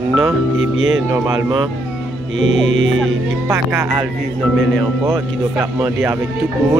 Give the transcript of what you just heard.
Nan, ebyen, nòmalman, e li pa ka al viv nan Bèlè ankò, kidonk l ap mande avèk tout moun.